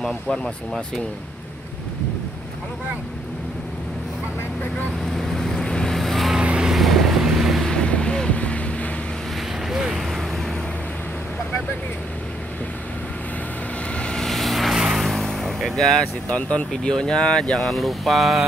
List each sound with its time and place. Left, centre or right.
5.3 s vehicle: centre
6.4 s vehicle: right
6.7 s vehicle: centre
7.6 s boat: centre
9.7 s mechanisms: centre
13.9 s vehicle: centre
14.2 s vehicle: centre
16.3 s speech: left
17.6 s speech: centre